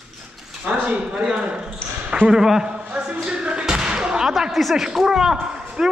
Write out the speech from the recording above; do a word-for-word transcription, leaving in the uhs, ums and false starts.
Máš, Mariane. Kurva. Já si musím trefit. A tak ty seš kurva! Ty.